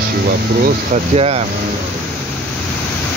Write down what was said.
Вопрос, хотя.